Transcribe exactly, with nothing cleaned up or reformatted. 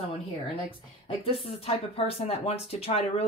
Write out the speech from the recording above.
Someone here. And it's like this is the type of person that wants to try to really